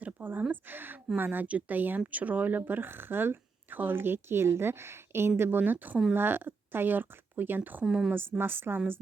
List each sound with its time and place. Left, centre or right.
0.0 s a sound: right
0.5 s speech: right
5.4 s speech: right
7.9 s speech: centre
8.1 s speech: right